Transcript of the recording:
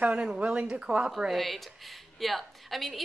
Conan willing to cooperate. Right. Yeah. I mean,